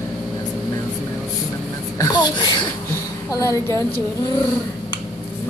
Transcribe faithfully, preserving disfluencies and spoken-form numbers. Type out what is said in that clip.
Mousy, mouse, mouse, mouse, mouse. Oh, I let it go into it.